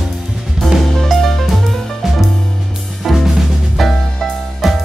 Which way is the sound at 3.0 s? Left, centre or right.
Centre.